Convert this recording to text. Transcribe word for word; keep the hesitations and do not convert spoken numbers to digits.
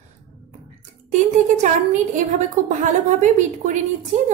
তিন থেকে চার মিনিট এভাবে খুব ভালোভাবে বিট করে নিচ্ছি।